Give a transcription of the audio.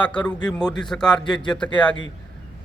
کرو گی مودی سرکار جے جت کے آ گئی۔